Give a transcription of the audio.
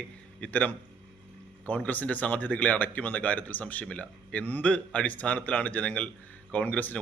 ഇത്തരം കോൺഗ്രസിൻ്റെ സാധ്യതകളെ അടയ്ക്കുമെന്ന കാര്യത്തിൽ സംശയമില്ല. എന്ത് അടിസ്ഥാനത്തിലാണ് ജനങ്ങൾ കോൺഗ്രസിന്